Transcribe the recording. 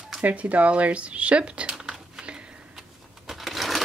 $30 shipped.